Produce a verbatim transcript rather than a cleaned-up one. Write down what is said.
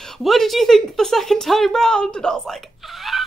What did you think the second time round? And I was like, ah!